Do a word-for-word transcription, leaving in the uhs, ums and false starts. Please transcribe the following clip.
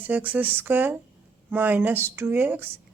X square minus two X.